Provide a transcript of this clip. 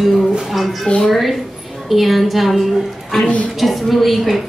Ford, and I'm just really grateful.